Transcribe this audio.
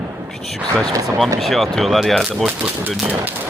Küçücük saçma sapan bir şey atıyorlar, yerde boş boş dönüyor.